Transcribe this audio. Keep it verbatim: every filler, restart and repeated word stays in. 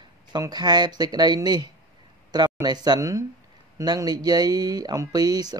សង្ខេបសេចក្តីនេះត្រឹមនេះសិន និងនិយាយអំពី។